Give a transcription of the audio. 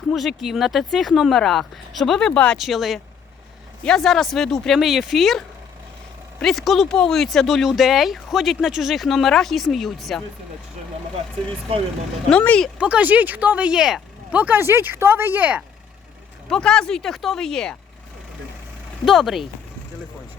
Мужиків на цих номерах, щоб ви бачили. Я зараз веду прямий ефір, приколуповуються до людей, ходять на чужих номерах і сміються. На чужих номерах, це військові номера. Ну ми покажіть, хто ви є. Покажіть, хто ви є. Показуйте, хто ви є. Добрий.